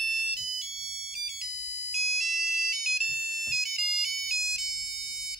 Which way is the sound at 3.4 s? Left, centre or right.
Centre.